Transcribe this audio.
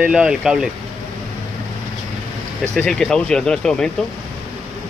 Lado del cable. Este es el que está funcionando en este momento.